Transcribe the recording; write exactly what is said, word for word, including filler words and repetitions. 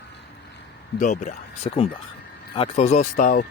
Dobra, w sekundach. A kto został?